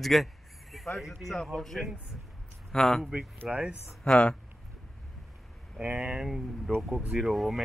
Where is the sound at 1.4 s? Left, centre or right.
Centre.